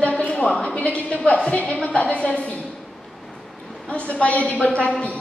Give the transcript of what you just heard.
Dah keluar. Bila kita buat trade memang tak ada selfie. Ha, supaya diberkati.